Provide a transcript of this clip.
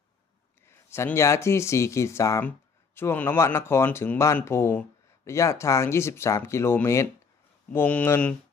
สัญญาที่ 4-3 ช่วงนวนครถึงบ้านโพ ระยะทาง 23 กิโลเมตร วงเงิน